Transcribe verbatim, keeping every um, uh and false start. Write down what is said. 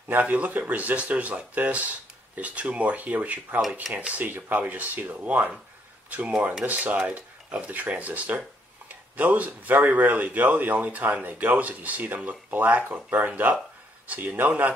Now if you look at resistors like this, there's two more here which you probably can't see. You probably just see the one. Two more on this side of the transistor. Those very rarely go. The only time they go is if you see them look black or burned up. So you know not